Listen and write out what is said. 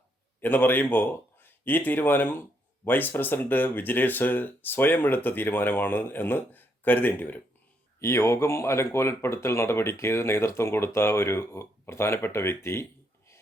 എന്ന് പറയുമ്പോൾ ഈ തീരുമാനം വൈസ് പ്രസിഡന്റ് വിജിലേഷ് സ്വയം എടുത്ത തീരുമാനമാണ് എന്ന് കരുതേണ്ടി വരും. ഈ യോഗം അലങ്കോലപ്പെടുത്തൽ നടപടിക്ക് നേതൃത്വം കൊടുത്ത ഒരു പ്രധാനപ്പെട്ട വ്യക്തി.